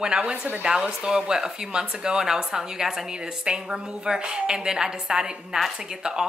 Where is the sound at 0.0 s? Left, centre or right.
Centre.